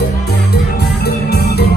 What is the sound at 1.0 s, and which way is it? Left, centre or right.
Music, left.